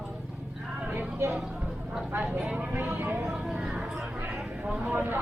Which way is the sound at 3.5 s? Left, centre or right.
Right.